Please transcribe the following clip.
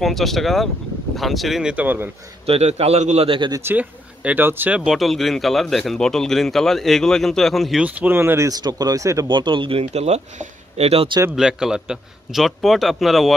50 টাকা ধানসিঁড়ি নিতে পারবেন। তো এটার কালারগুলো দেখে দিচ্ছি। এটা হচ্ছে bottle green colour, দেখেন bottle green colour, এইগুলো কিন্তু এখন হিউজ পরিমাণে রিস্টক করা হয়েছে। এটা bottle green colour, এটা হচ্ছে ব্ল্যাক কালারটা। ঝটপট আপনারা।